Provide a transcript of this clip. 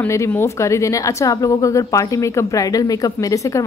हमने रिमूव कर ही देना है। अच्छा, आप लोगों को अगर party makeup, bridal makeup मेरे से करवाना